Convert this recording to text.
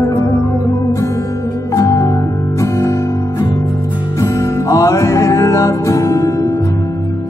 I love you.